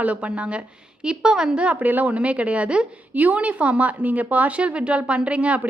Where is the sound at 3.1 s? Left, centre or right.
Right.